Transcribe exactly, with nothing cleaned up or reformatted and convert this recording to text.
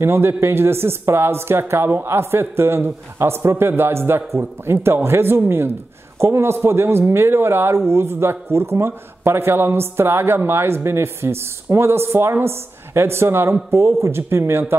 E não depende desses prazos que acabam afetando as propriedades da cúrcuma. Então, resumindo, como nós podemos melhorar o uso da cúrcuma para que ela nos traga mais benefícios? Uma das formas é adicionar um pouco de pimenta.